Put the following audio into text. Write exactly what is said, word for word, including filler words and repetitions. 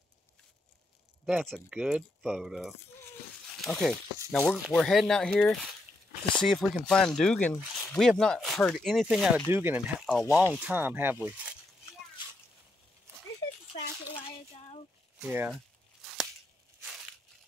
That's a good photo. Okay, now we're, we're heading out here to see if we can find Dugan. We have not heard anything out of Dugan in a long time, have we? Yeah. This is back a while ago. Yeah.